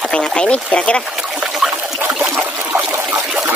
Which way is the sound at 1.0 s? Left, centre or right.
Centre.